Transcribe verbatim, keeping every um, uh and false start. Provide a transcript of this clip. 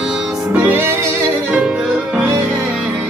Stand the rain.